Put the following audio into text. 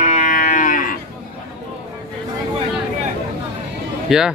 Ya.